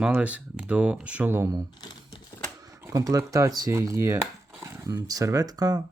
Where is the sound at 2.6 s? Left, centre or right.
Right.